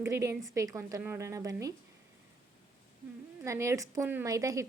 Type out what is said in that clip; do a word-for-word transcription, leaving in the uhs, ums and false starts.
Ingredients ಬೇಕು ಅಂತ ನೋಡೋಣ ಬನ್ನಿ. ನಾನು ಎರಡು ಸ್ಪೂನ್ ಮೈದಾ ಹಿಟ್ಟು.